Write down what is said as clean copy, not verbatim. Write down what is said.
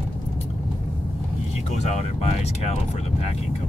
He goes out and buys cattle for the packing company.